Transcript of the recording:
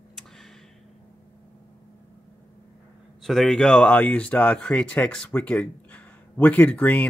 So there you go. I used Createx Wicked Green.